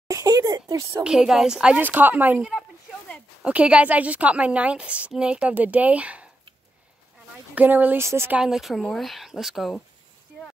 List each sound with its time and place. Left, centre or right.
0.1 s speech: right
1.0 s a woman's voice: centre
1.8 s speech: right
3.4 s a woman's voice: centre
7.5 s speech: right
8.4 s a woman's voice: centre